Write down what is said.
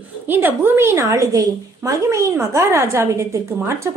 இந்த பூமியின் ஆளுகை மகிமையின் மகாராஜாவிடத்திற்கு மாற்ற.